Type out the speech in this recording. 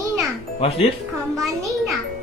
What's this? Banana.